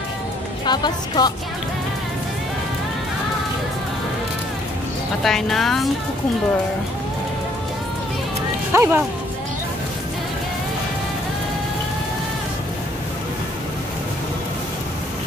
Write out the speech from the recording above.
Papasko. Patay ng cucumber. Ay ba?